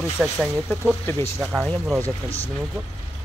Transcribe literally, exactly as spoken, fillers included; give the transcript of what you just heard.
Sakson yetti to'rtta besh raqamiga murojaat qilishingiz mumkin.